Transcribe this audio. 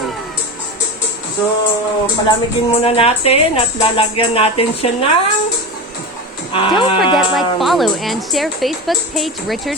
So, palamigin muna natin at lalagyan natin siya ng Don't forget like, follow, and share Facebook page Richard.